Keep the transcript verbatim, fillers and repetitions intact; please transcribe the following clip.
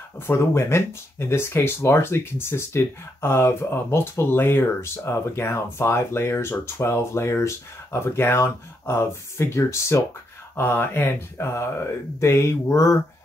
For the women, in this case, largely consisted of uh, multiple layers of a gown, five layers or twelve layers of a gown of figured silk. Uh, and uh, they were